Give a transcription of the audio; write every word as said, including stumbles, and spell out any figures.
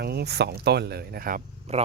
ทั้งสองต้นเลยนะครับเรา